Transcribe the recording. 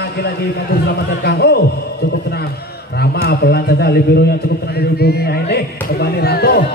Lagi-lagi mampu selamatkan. Oh, cukup tenang. Rama pelan saja, libero yang cukup tenang dari Bumi ini. Kembali Ranto.